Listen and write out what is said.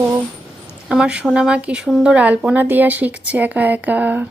আমার সোনামা কি সুন্দর আলপনা দিয়া শিখছে একা একা।